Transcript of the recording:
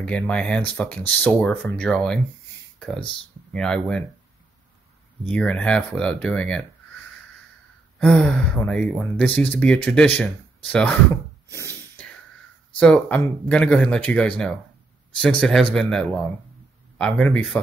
Again, my hand's fucking sore from drawing, because, you know, I went a year and a half without doing it. When this used to be a tradition. So I'm gonna go ahead and let you guys know, since it has been that long, I'm gonna be fucking